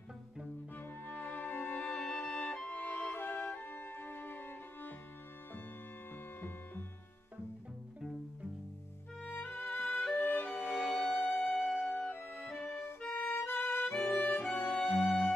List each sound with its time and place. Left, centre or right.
0.7 s music: left
9.2 s music: centre
9.8 s music: centre
10.7 s music: centre
11.9 s music: centre
12.2 s music: centre
12.5 s music: centre
13.6 s violin: centre
13.9 s music: centre